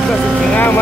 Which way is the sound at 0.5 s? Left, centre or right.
Left.